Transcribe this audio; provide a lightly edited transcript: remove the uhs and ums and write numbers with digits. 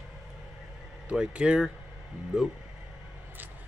Do I care? Nope.